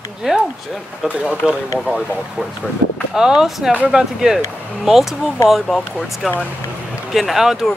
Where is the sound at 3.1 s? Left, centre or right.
Centre.